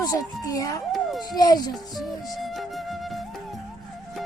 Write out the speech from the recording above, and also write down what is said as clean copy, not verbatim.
টিয়া শেষ হচ্ছে।